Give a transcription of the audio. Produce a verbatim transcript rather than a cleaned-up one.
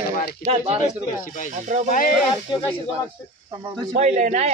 पहिले नाही.